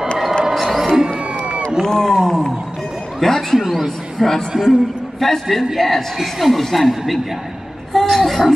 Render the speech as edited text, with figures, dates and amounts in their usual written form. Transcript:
Whoa, that sure was festive. Festive, yes, but still no sign of the big guy.